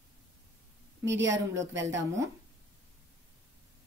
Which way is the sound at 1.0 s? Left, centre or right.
Right.